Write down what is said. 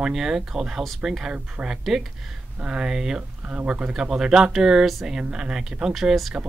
California called HealthSpring Chiropractic. I work with a couple other doctors and an acupuncturist, a couple